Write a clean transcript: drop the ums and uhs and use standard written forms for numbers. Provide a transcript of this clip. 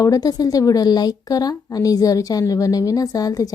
आवडत असेल तर व्हिडिओ लाईक करा आणि जर चॅनलवर नवीन असाल तर.